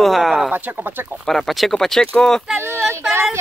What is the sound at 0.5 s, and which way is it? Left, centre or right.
Speech, right.